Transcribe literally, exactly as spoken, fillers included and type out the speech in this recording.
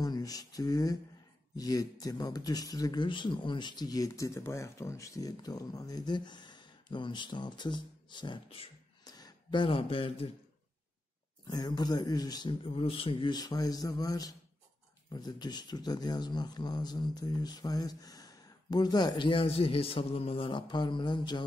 On üstü yeddi. Bax, bu düsturda görürsünüz, on üstü yeddidir. Bayaq da on üstü yeddi olmalı idi. on üstü altı səhv düşür. Bərabərdir. Burada vurulsun yüz faiz də var. Burada düsturda da yazmaq lazımdır yüz faiz. Burada riyazi hesablamalar aparmıram. Cavab